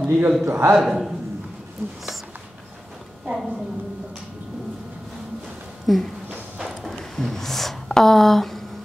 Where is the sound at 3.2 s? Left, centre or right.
Centre.